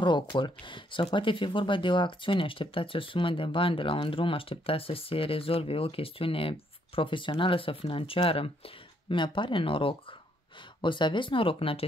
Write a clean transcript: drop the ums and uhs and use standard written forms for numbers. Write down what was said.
Norocul. Sau poate fi vorba de o acțiune, așteptați o sumă de bani de la un drum, așteptați să se rezolve o chestiune profesională sau financiară. Mi-apare noroc. O să aveți noroc în acest